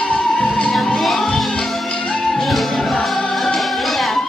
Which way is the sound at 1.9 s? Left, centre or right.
Centre.